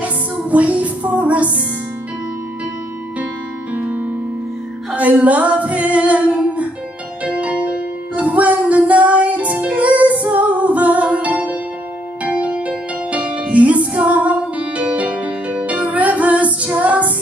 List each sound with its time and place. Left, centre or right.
0.0 s music: right
3.7 s music: right
4.9 s singing: right
7.2 s music: right